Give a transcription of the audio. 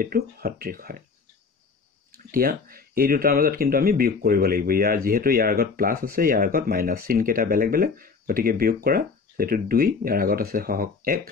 এইটো সদৃশ হয়। এতিয়া এই দুটাৰ মাজত কিন্তু আমি বিয়োগ কৰিব লাগিব। যিহেতু ইয়াৰ আগত প্লাছ আছে, ইয়াৰ আগত মাইনাছ, চিনকেইটা বেলেগ বেলেগ, গতিকে বিয়োগ কৰা। এইটো 2, ইয়াৰ আগত আছে সহগ 1।